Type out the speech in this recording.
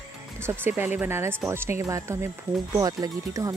तो सबसे पहले बनारस पहुंचने के बाद तो हमें भूख बहुत लगी थी, तो हम।